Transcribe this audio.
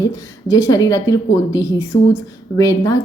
जे शरीरातील कोणतीही सूज, वेदना.